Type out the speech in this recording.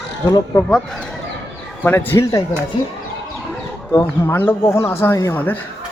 জলপ্রপাত, মানে ঝিল টাইপের আছে। তো মান্ডব কখনো আসা হয়নি আমাদের।